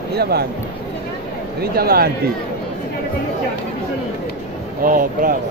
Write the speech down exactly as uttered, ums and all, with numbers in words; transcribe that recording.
Venite avanti. Venite avanti. Oh, bravo.